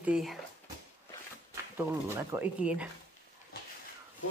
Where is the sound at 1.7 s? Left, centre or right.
Centre.